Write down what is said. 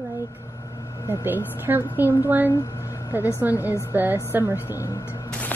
Like the base camp themed one, but this one is the summer themed.